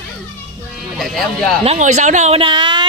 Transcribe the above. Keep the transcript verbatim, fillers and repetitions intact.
Nó ngồi sau đâu anh hai?